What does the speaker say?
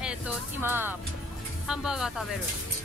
今ハンバーガー食べる。